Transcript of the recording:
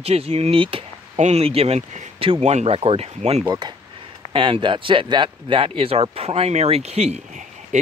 Which is unique, only given to one record, one book, and that's it. That is our primary key.